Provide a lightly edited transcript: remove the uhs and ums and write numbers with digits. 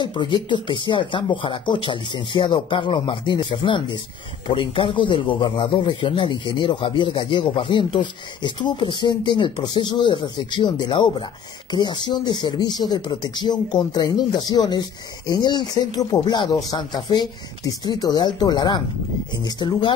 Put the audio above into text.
El proyecto especial Tambo Jaracocha, licenciado Carlos Martínez Fernández, por encargo del gobernador regional ingeniero Javier Gallego Barrientos, estuvo presente en el proceso de recepción de la obra, creación de servicios de protección contra inundaciones en el centro poblado Santa Fe, distrito de Alto Larán. En este lugar